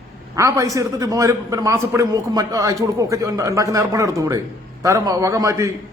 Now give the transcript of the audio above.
ആ പൈസ എടുത്തിട്ട് ഇവന്മാര് പിന്നെ മാസപ്പടി മൂക്കും മറ്റോ അയച്ചു കൊടുക്കും ഒക്കെ ഉണ്ടാക്കുന്ന ഏർപ്പാട് എടുത്തു. ഇവിടെ തരം വക മാറ്റി.